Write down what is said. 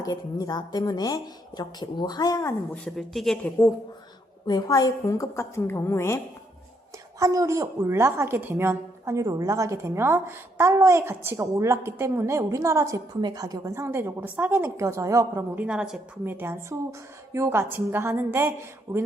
됩니다. 때문에 이렇게 우하향하는 모습을 띠게 되고, 외화의 공급 같은 경우에 환율이 올라가게 되면 달러의 가치가 올랐기 때문에 우리나라 제품의 가격은 상대적으로 싸게 느껴져요. 그럼 우리나라 제품에 대한 수요가 증가하는데 우리나라